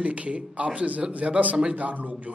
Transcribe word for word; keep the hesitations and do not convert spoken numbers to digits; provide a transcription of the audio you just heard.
लिखे, आपसे ज़्यादा समझदार लोग जो।